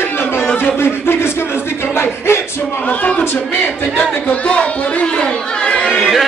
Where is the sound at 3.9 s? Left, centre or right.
Left.